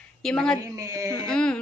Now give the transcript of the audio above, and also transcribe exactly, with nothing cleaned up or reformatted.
Yung mga Mainit. Mm-mm.